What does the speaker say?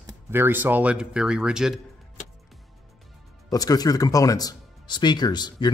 Very solid, very rigid. Let's go through the components. Speakers. Your